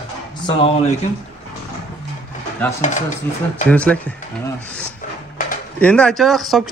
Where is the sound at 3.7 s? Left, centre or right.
Centre.